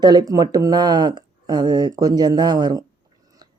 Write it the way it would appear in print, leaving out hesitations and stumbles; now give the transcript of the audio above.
தலைப்பு மட்டும்னா அது கொஞ்சம்தான் வரும்.